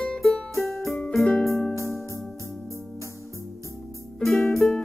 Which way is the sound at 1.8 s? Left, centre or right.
Left.